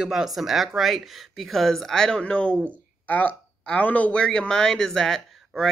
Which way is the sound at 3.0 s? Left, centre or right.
Left.